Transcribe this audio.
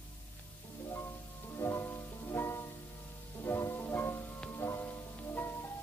(no speech)